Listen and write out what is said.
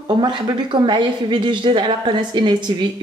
ومرحبا بكم معايا في فيديو جديد على قناة إناي تيفي.